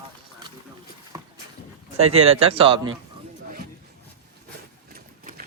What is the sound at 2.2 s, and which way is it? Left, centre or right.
Speech, centre.